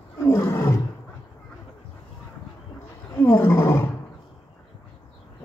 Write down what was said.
(no speech)